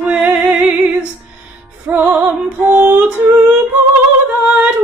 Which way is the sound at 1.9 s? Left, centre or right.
Right.